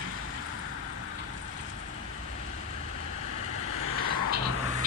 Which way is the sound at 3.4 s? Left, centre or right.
Left.